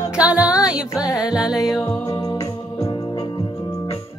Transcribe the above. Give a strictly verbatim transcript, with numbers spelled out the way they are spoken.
ካላ ይፈላለዮ።